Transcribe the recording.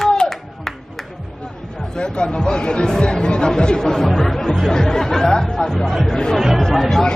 C'est un carnaval, regardez 5 minutes après.